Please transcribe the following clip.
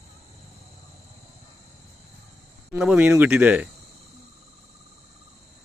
എന്നപ്പോ മീനും കിട്ടിയില്ലേ?